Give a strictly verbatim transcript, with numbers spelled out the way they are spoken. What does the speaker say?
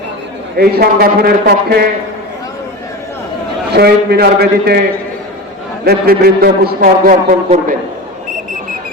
এই সংগঠনের পক্ষে শহীদ মিনার বেদিতে নেতৃবৃন্দ পুষ্পার্ঘ্য অর্পণ করবেন।